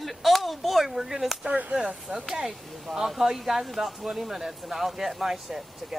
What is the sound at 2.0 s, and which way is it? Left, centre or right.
Speech, centre.